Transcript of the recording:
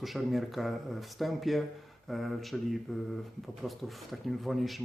Szermierkę w stępie, czyli po prostu w takim wolniejszym